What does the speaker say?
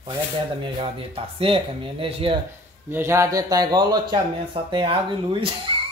Olha dentro da minha geladeira tá seca, minha geladeira tá igual loteamento, só tem água e luz.